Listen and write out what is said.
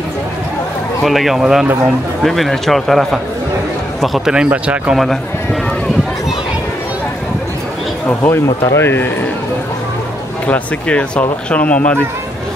کلگی آمدن با می‌بینه چهار طرفه به خاطر این بچه که آمدن. اوه، این موترهای کلاسیک سابقشان هم آمدی.